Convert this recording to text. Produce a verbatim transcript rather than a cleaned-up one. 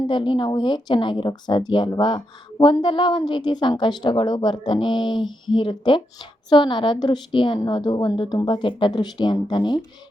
ನಾವು ಹೇಗೆ ಚೆನ್ನಾಗಿರೋಕ್ಕೆ ಸಾಧ್ಯ ಅಲ್ವಾ? ಒಂದಲ್ಲ ಒಂದು ರೀತಿ ಸಂಕಷ್ಟಗಳು ಬರ್ತಾನೇ ಇರುತ್ತೆ. ಸೊ ನರದೃಷ್ಟಿ ಅನ್ನೋದು ಒಂದು ತುಂಬ ಕೆಟ್ಟ ದೃಷ್ಟಿ ಅಂತಲೇ.